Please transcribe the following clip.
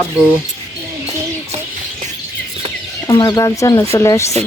আব্বু। আমার বাপজানও চলে আসছে।